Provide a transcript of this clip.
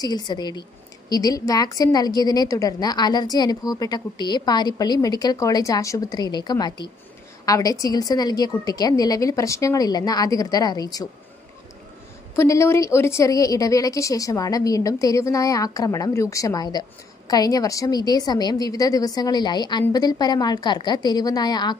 ചികിത്സ തേടി. ഇതിൽ വാക്സിൻ നൽകിയതിനെ തുടർന്ന് അലർജി അനുഭവപ്പെട്ട കുട്ടിയെ പാരിപ്പള്ളി മെഡിക്കൽ കോളേജ് ആശുപത്രിയിലേക്ക് മാറ്റി. അവിടെ ചികിത്സ നൽകിയ കുട്ടിക്ക് നിലവിൽ പ്രശ്നങ്ങളില്ലെന്ന് അധികൃതർ അറിയിച്ചു. പുനലൂരിൽ ഒരു ചെറിയ ഇടവേളയ്ക്ക് ശേഷമാണ് വീണ്ടും തെരുവുനായ ആക്രമണം രൂക്ഷമായത്. കഴിഞ്ഞ വർഷം ഇതേ സമയം വിവിധ ദിവസങ്ങളിലായി 50-ൽ പരം ആൾക്കാർക്ക് തെരുവുനായ.